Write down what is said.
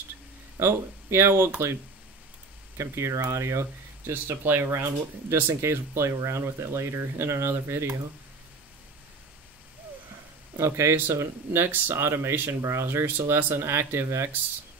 Oh, yeah, we'll include computer audio just to play around, just in case we play around with it later in another video. Okay, so next, automation browser. So that's an ActiveX.